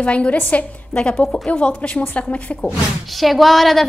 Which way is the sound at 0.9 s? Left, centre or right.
Left.